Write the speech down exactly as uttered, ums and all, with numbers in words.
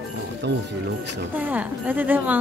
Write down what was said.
Tosi luksus. Det, vet du, det man.